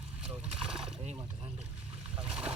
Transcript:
ഏയ് മറ്റേ സാധനം.